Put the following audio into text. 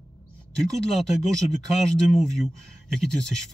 Tylko dlatego, żeby każdy mówił, jaki ty jesteś.